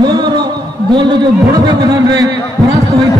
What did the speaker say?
6 ଗୋଲର ଯୋଉ ବଡ଼ ବ୍ୟବଧାନରେ ପରାସ୍ତ ହୋଇଥିଲେ।